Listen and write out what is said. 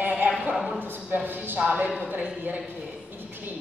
È ancora molto superficiale, potrei dire che il clima.